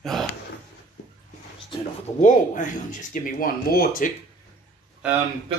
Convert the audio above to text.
Just turn off at the wall. Hang on, just give me one more tick. But